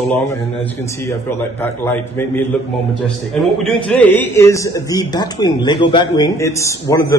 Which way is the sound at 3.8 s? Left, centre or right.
Centre.